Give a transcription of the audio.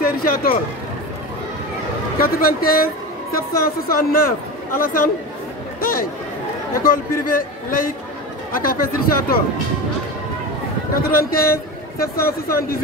Richard Toll. 95 769 Alassane Tay, école privée laïque ACAPES Richard Toll. 95 778.